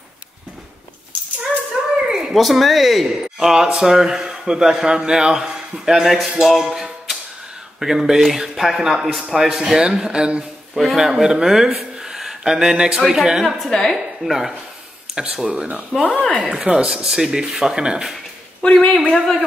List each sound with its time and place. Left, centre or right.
2.0 s a sound: centre
2.4 s speech: centre
3.3 s speech: centre
10.7 s speech: centre
13.7 s speech: centre
13.9 s speech: centre
15.4 s speech: centre
15.9 s speech: centre
16.4 s speech: centre
18.6 s speech: centre